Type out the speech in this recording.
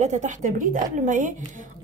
تحت تبريد قبل ما إيه.